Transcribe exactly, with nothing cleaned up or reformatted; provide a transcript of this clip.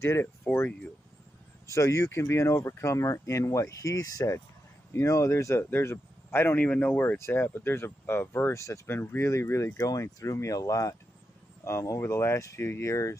Did it for you. So you can be an overcomer in what he said. You know, there's a, there's a, I don't even know where it's at, but there's a, a verse that's been really, really going through me a lot, um, over the last few years.